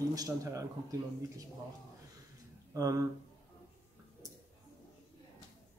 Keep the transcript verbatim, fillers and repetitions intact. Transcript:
Gegenstand herankommt, den man wirklich braucht. Ähm,